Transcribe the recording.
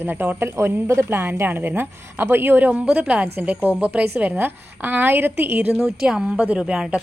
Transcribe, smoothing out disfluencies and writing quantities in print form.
Total 9 plant ആണ് വരുന്നത്. അപ്പോൾ ഈ ഒരു 9 പ്ലാന്റ്സിന്റെ കോംബോ പ്രൈസ് വരുന്നത് 1250 രൂപയാണ് കേട്ടോ.